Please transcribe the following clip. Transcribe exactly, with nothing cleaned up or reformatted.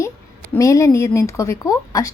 ಮೇಲೆ ನೀರು ನಿಂತ್ಕೋಬೇಕು ಅಷ್ಟು.